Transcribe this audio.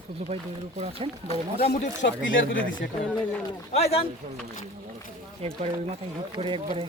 শুধু ভাই দৌড়ের উপর আছেন, বড় মাছ। মোটামুটি সব ক্লিয়ার করে দিছে। একবারে ওই মাথায় হিট করে একবারে।